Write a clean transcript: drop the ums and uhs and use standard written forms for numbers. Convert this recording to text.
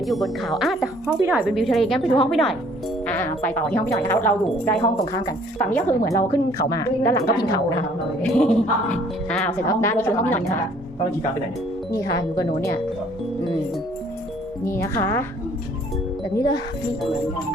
อยู่บนเขาอ่ะแต่ห้องพี่หน่อยเป็นวิวทะเลงั้นไปดูห้องพี่หน่อย ไปต่อที่ห้องพี่หน่อยนะคะเราอยู่ได้ห้องตรงข้ามกัน ฝั่งนี้ก็คือเหมือนเราขึ้นเขามา ด้านหลังก็พิงเขานะคะ เสร็จแล้วด้านนี้คือห้องพี่หน่อยนะคะ ต้องคีย์การ์ดไปไหนเนี่ย นี่ค่ะ อยู่กับหนูเนี่ย นี่นะคะ แบบนี้เลยนี่ เหมือนกัน